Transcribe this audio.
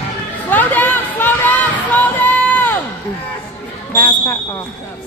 Slow down, slow down, slow down. Pass, pass. Oh.